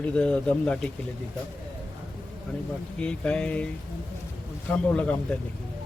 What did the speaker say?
दमदाटी केली तिथं आणि बाकी काय थांबवलं काम त्यांनी.